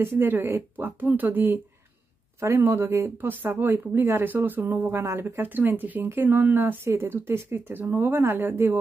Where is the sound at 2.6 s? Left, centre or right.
Right.